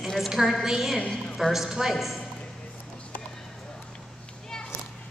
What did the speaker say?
And is currently in first place.